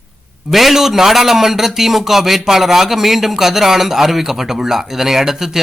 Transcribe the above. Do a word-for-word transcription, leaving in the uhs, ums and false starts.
வேலூர் நாடாளுமன்ற திமுக வேட்பாளராக மீண்டும் கதிர் ஆனந்த் அறிவிக்கப்பட்டுள்ளார். இதனையடுத்து.